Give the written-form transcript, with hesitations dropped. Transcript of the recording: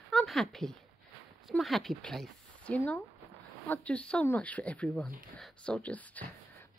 I'm happy. It's my happy place, you know? I do so much for everyone. So just